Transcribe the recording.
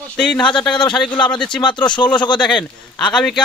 3000 টাকা দাম শাড়িগুলো আমরা দিচ্ছি মাত্র 1600 করে। দেখেন আগামীকাল।